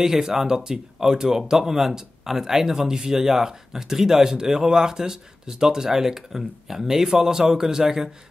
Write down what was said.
Geeft aan dat die auto op dat moment aan het einde van die 4 jaar nog €3000 waard is. Dus dat is eigenlijk een, ja, meevaller, zou ik kunnen zeggen.